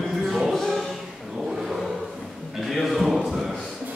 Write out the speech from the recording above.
Золото? Золото. Идея золота.